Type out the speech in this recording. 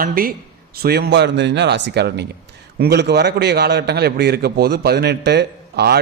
தாண்டி சுயம்பா இருந்தீங்கன்னா ராசிக்காரர் நீங்கள். உங்களுக்கு வரக்கூடிய காலகட்டங்கள் எப்படி இருக்க போது 18 ஆடி.